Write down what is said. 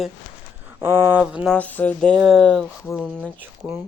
В нас йде, хвилиночку.